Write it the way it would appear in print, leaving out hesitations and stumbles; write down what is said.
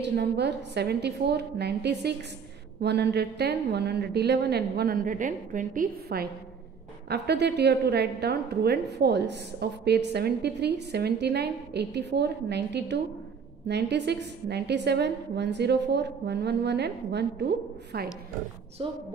Number 74, 96, 110, 111 and 125. After that you have to write down true and false of page 73, 79, 84, 92, 96, 97, 104, 111 and 125. So.